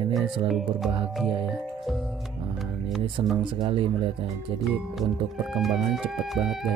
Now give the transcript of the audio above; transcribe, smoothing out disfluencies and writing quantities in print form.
Ini selalu berbahagia ya. Nah, ini senang sekali melihatnya. Jadi untuk perkembangan cepat banget guys.